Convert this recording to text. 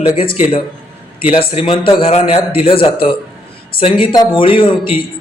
लगेच केलं. तिला श्रीमंत घराण्यात दिलं जातं. संगीता भोळी होती.